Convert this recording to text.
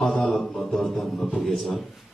अदालतमा दर्ता हुन पुगेछ।